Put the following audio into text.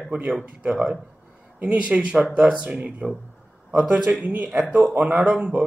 করিয়া উঠিতে হয়। ইনি সেই সর্দার শ্রেণীর লোক, অথচ ইনি এত অনাড়ম্বর।